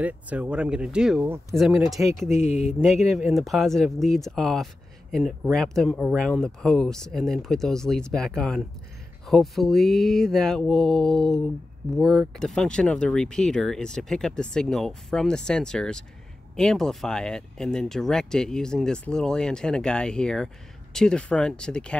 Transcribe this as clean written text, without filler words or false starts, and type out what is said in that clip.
So what I'm going to do is I'm going to take the negative and the positive leads off and wrap them around the post and then put those leads back on. Hopefully that will work. The function of the repeater is to pick up the signal from the sensors, amplify it, and then direct it using this little antenna guy here to the front, to the